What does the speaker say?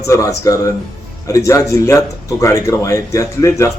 राजकारण, आणि ज्या जिल्ह्यात तो कार्यक्रम आहे त्यातले जास्त.